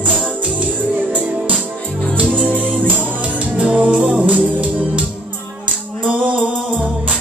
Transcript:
Talk to you. I really wanna know you. No.